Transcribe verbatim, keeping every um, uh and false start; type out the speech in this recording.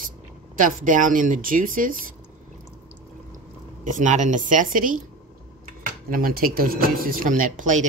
Stuff down in the juices. It's not a necessity. And I'm gonna take those juices from that plate.